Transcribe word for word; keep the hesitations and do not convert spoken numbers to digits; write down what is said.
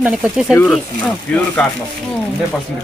మనకి వచ్చేసరికి. ప్యూర్ వస్తుంది, ప్యూర్ కాటన్ వస్తుంది, హండ్రెడ్ పర్సెంట్.